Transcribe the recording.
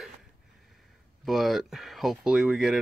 But hopefully we get it.